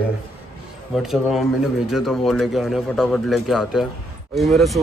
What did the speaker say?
WhatsApp पे mummy ने भेजे तो वो लेके आने, फटाफट लेके आते हैं। अभी मेरा।